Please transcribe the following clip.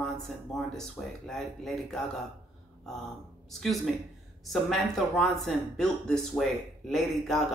Ronson, Born This Way. Lady Gaga, excuse me, Samantha Ronson, Built This Way. Lady Gaga.